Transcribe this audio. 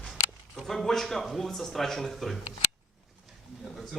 Кафе Бочка, вулиця Страчених 3. Ні, так це